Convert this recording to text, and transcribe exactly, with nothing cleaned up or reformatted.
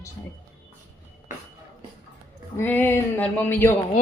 હે મારી મમ્મી જો.